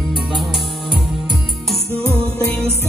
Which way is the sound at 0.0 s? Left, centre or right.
Centre.